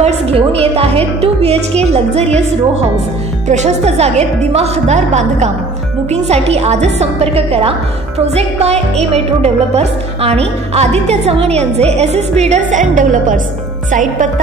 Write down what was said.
घेऊन येत आहेत 2 BHK luxurious row house. प्रशस्त जागेत दिमाखदार बांधकाम. बुकिंगसाठी आजच संपर्क करा. Project by A metro developers आणि आदित्य चव्हाण यांचे SS builders and developers. Site पत्ता.